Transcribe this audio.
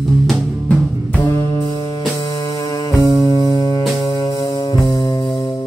(no speech)